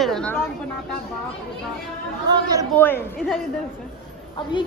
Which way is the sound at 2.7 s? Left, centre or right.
Centre.